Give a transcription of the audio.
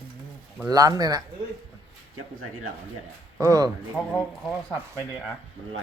มันลั้นเลยนะ เจ็บมันใส่ที่หลังมันเลือดอ่ะ เออ เขาสับไปเลยอ่ะ มันไหล